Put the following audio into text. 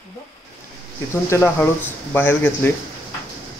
तिथून त्याला हळूच बाहेर घेतले.